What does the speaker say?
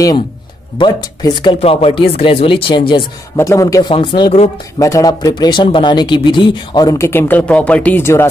But physical properties gradually changes, मतलब उनके functional group, method of preparation, बनाने की विधि और उनके केमिकल प्रॉपर्टीज जो।